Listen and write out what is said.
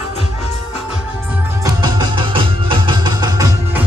(no speech)